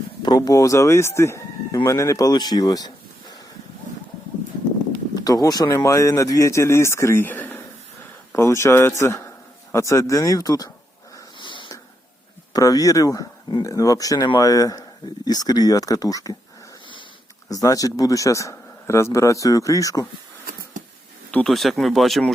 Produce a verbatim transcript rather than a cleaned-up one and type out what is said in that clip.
Пробував завести, і в мене не получилось. Того, що немає на двигателі іскри. Получається, отсоединив тут, провірив, вообще немає іскри від катушки. Значить, буду сейчас разбирать цю кришку. Тут ось, як ми бачимо,